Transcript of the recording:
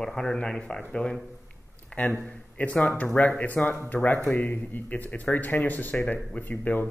About 195 billion. And it's not directly, it's very tenuous to say that if you build